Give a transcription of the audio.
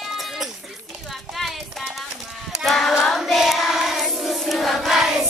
Sisi wakae salama. Tawaombea sisi wakae.